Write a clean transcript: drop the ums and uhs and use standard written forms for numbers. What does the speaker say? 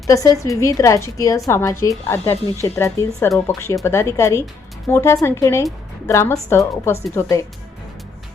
तसेच विविध राजकीय, सामाजिक, आध्यात्मिक क्षेत्रातील सर्वपक्षीय पदाधिकारी, मोठ्या संख्येने ग्रामस्थ उपस्थित होते.